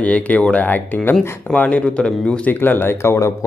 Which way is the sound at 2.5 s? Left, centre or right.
Left.